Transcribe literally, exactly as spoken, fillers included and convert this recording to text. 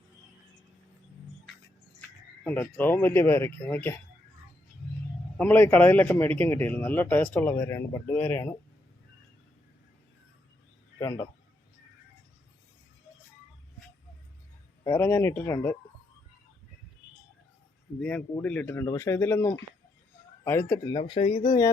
കണ്ടോ, ഇത്രയും വലിയ പേരയ്ക്ക നോക്കിയേ. നമ്മൾ ഈ കടയിലൊക്കെ മേടിക്കാൻ കിട്ടിയില്ല, നല്ല ടേസ്റ്റുള്ള പേരയാണ്, ബഡ് പേരയാണ്. കണ്ടോ, വേറെ ഞാൻ ഇട്ടിട്ടുണ്ട്. ഇത് ഞാൻ കൂടിലിട്ടിട്ടുണ്ട്, പക്ഷേ ഇതിലൊന്നും പഴുത്തിട്ടില്ല. പക്ഷേ ഇത് ഞാൻ.